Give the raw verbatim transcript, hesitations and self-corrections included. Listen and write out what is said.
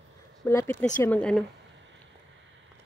Malapit na siya mag ano.